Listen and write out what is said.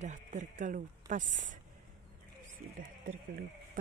Sudah terkelupas. Sudah terkelupas.